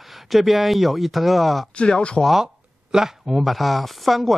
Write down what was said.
这边有一个治疗床，来，我们把它翻过。